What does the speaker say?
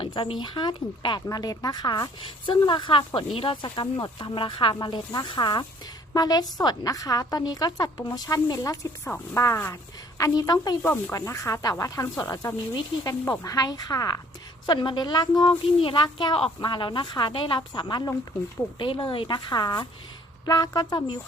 จะมี 5-8 เมล็ดนะคะ ซึ่งราคาผลนี้เราจะกำหนดตามราคาเมล็ดนะคะ เมล็ดสดนะคะ ตอนนี้ก็จัดโปรโมชั่นเม็ดละ 12 บาท อันนี้ต้องไปบ่มก่อนนะคะ แต่ว่าทางสวนเราจะมีวิธีการบ่มให้ค่ะ ส่วนเมล็ดรากงอกที่มีรากแก้วออกมาแล้วนะคะ ได้รับสามารถลงถุงปลูกได้เลยนะคะ รากก็จะมี